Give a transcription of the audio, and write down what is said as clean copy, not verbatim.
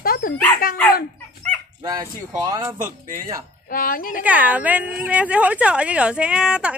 Tốt, thần kinh căng luôn. Và chịu khó vực đấy nhỉ. Tất cả bên em sẽ hỗ trợ như kiểu sẽ tặng.